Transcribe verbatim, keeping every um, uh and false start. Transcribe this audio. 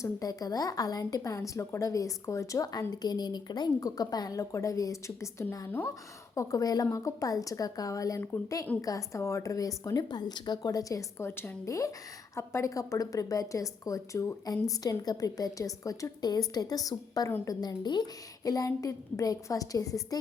ఉంటాయి కదా, అలాంటి ప్యాన్స్లో కూడా వేసుకోవచ్చు. అందుకే నేను ఇక్కడ ఇంకొక ప్యాన్లో కూడా వేసి చూపిస్తున్నాను. ఒకవేళ మాకు పల్చగా కావాలి అనుకుంటే ఇంకాస్త వాటర్ వేసుకొని పల్చగా కూడా చేసుకోవచ్చు అండి. అప్పటికప్పుడు ప్రిపేర్ చేసుకోవచ్చు, ఇన్స్టెంట్గా ప్రిపేర్ చేసుకోవచ్చు. టేస్ట్ అయితే సూపర్ ఉంటుందండి. ఇలాంటి బ్రేక్ఫాస్ట్ చేసిస్తే.